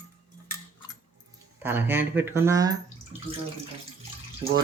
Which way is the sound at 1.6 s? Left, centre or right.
Centre.